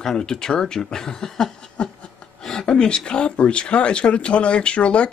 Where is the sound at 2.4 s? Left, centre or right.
Centre.